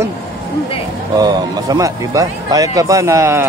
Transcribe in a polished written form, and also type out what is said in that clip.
Hindi. Oh, masama, di ba? Payag ka ba na